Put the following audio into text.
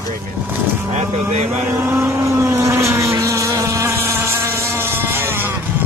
Great, man. I asked Jose about her.